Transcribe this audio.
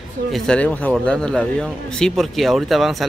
Estaremos abordando el avión. Sí, porque ahorita van saliendo.